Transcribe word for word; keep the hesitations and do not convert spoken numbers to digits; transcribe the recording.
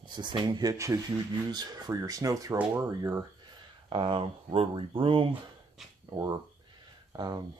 It's the same hitch as you would use for your snow thrower or your um, rotary broom or um,